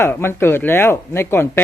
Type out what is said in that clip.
มันเกิดแล้วในก้อนแป้ง